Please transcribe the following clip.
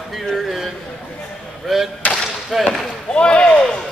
Peter in red, fence.